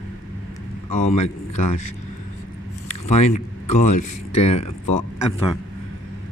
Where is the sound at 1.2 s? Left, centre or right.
Left.